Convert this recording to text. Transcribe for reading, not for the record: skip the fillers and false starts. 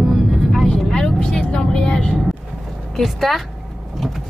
Ah, j'ai mal au pied de l'embrayage. Qu'est-ce que t'as?